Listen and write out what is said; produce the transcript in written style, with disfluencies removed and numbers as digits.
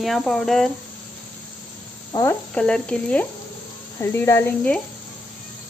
धनिया पाउडर और कलर के लिए हल्दी डालेंगे।